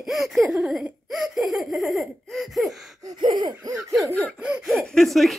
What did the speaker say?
It's like